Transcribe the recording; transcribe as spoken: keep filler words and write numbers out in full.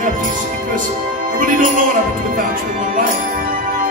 Because I really don't know what I would do without you in my life.